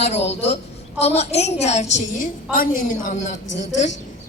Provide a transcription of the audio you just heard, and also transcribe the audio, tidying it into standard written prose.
Oldu. Ama en gerçeği annemin anlattığıdır.